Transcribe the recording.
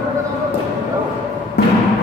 (no speech)